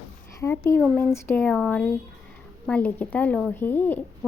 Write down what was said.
Happy women's day all. మా లిఖిత లోహి.